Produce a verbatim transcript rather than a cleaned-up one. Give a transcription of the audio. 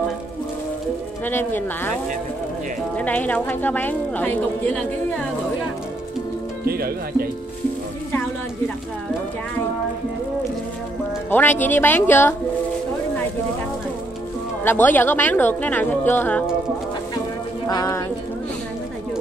Nên em nhìn lạ quá. Ở đây đâu thấy có bán loại. Này cục chị là cái rưỡi đó. Ký rưỡi hả chị? Chuyến sau lên chị đặt đồ chay. Ủa nay chị đi bán chưa? Tối hôm nay chị đi canh rồi. Là bữa giờ có bán được cái nào chưa hả? À.